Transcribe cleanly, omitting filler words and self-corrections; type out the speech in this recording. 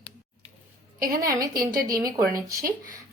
এখানে আমি 3টে ডিমই করে নিচ্ছি।